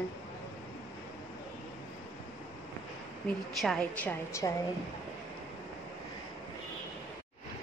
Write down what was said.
मेरी चाय चाय चाय।